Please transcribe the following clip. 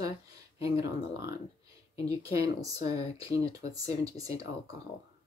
Hang it on the line. And you can also clean it with 70% alcohol.